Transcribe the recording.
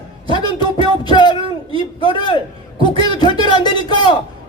사전투표 없이 하는 이거를 국회에서 절대로 안 되니까.